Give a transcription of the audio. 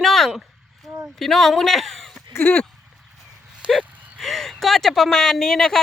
น้อง พี่น้องพวกเนี้ยคือ ก็จะประมาณนี้นะคะ